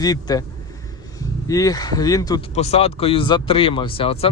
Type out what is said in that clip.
Звідти. І він тут посадкою затримався. Оце.